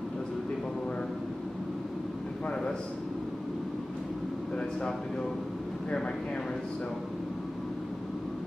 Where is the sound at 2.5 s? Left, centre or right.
Centre.